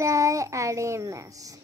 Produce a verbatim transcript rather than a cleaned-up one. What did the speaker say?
De Arenas.